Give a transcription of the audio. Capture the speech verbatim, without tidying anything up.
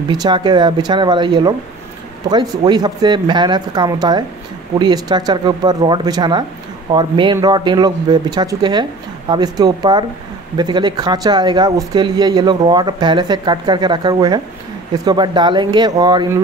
बिछा के बिछाने वाला है ये लोग। तो गाइस वही सबसे मेहनत का काम होता है, पूरी स्ट्रक्चर के ऊपर रॉड बिछाना। और मेन रॉड इन लोग बिछा चुके हैं। अब इसके ऊपर बेसिकली खांचा आएगा, उसके लिए ये लोग रॉड पहले से कट करके रखे हुए हैं, इसके ऊपर डालेंगे और इन।